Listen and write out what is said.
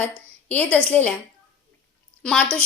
येत असलेल्या मातोश्री.